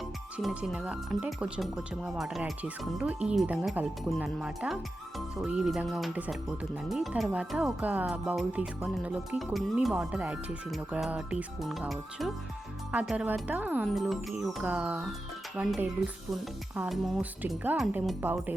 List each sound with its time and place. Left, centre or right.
0.3 s speech: centre